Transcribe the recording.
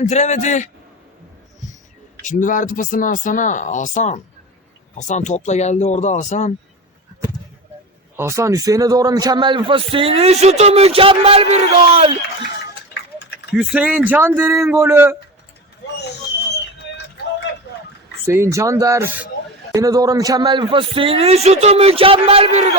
Değerlendiremedi. Şimdi verdi pasını Hasan'a. Hasan. Hasan topla geldi orada Hasan. Hasan Hüseyin'e doğru mükemmel bir pas. Hüseyin'in şutu mükemmel bir gol. Hüseyin Cander'in golü. Hüseyin Cander. Hüseyin'e doğru mükemmel bir pas. Hüseyin'in şutu mükemmel bir gol.